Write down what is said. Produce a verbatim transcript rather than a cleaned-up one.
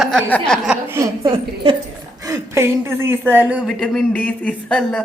చేసి అందులో fencing create చేసాం. పెయింట్ సీసాలు, విటమిన్ డి సీసాల్లో.